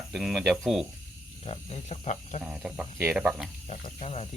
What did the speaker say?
ถึงมันจะฟู ครับนี่สักผักสัก สักปักเจสักปักนะ สัก 5 นาที